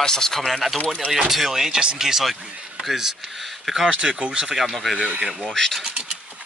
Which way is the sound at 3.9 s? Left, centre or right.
Right.